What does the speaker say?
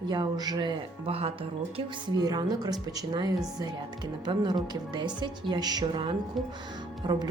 Я вже багато років свій ранок розпочинаю з зарядки. Напевно, років 10 я щоранку роблю.